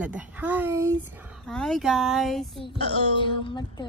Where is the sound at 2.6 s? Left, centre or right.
Centre.